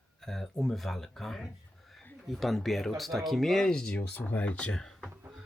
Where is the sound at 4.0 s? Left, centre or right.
Left.